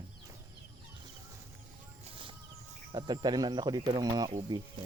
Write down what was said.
At nagtanim na ako dito ng mga ubi.